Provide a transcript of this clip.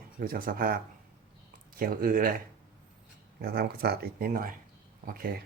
ดูจากสภาพ เขียวอือเลย เดี๋ยวทำความสะอาดอีกนิดหน่อย โอเค